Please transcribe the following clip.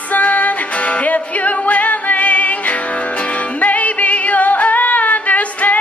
If you're willing, maybe you'll understand.